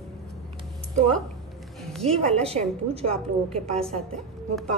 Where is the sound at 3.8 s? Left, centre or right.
Centre.